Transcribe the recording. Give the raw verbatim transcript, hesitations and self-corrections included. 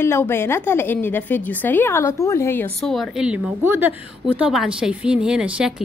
وبياناتها لأن ده فيديو سريع على طول، هي الصور اللي موجودة. وطبعا شايفين هنا شكل.